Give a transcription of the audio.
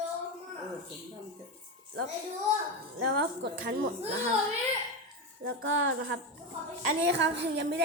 เออผมทำเถอะ แล้วก็กดทั้งหมดนะครับ แล้วก็นะครับ อันนี้ครับยังไม่ได้